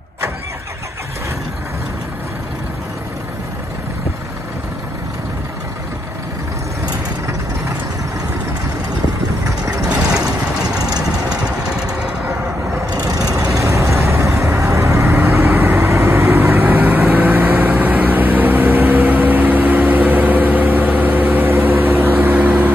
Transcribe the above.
(no speech)